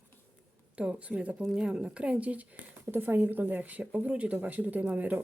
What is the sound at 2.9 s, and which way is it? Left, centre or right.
Speech, right.